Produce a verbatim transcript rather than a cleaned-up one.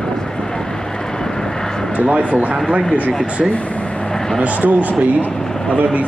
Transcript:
Delightful handling, as you can see, and a stall speed of only